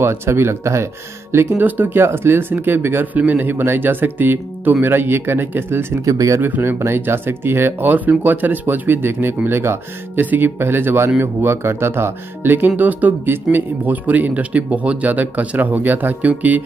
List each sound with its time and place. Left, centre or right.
0.0 s speech: right
1.6 s speech: right
2.0 s speech: right
6.0 s speech: right
6.4 s speech: right
6.8 s speech: right
7.9 s speech: right